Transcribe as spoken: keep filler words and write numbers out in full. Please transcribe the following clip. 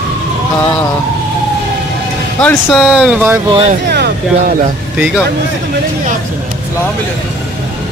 हाँ हाँ अरसल bye boy, क्या हाल है? ठीक है। सलाम।